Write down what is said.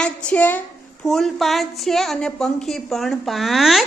છે, ફૂલ પાંચ છે અને પંખી પણ પાંચ.